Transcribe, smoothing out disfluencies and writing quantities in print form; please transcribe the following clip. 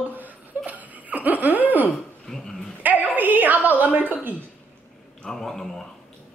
Mm-mm. Hey, you be eating about lemon cookies. I don't want no more.